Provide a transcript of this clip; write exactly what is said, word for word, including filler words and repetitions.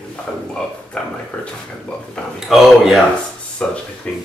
And I love that microtech. I love the bounty hunter. Oh, yeah. That is such, I think,